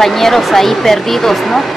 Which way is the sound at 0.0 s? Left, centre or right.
Centre.